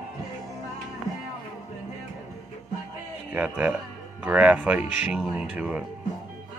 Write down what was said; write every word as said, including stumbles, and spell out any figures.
It's got that graphite sheen to it.